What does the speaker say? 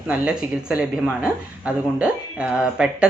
നല്ല ചികിത്സ ലഭ്യമാണ്. അതുകൊണ്ട് പെട്ടെന്ന്.